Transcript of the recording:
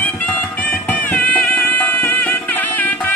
(no speech)